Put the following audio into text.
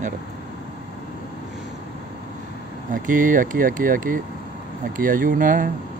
Aquí, aquí, aquí, aquí. Aquí hay una.